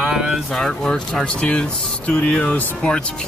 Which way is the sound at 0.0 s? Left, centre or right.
Centre.